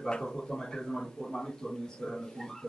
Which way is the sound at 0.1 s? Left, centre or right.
Centre.